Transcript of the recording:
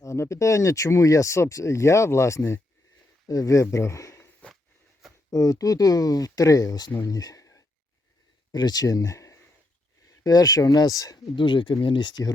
А на питання, чому я власне вибрав, тут три основні причини. Перше, у нас дуже кам'янисті.